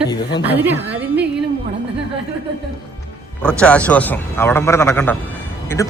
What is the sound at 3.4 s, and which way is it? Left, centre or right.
Speech, centre.